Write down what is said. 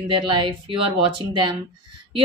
In their life, you are watching them. You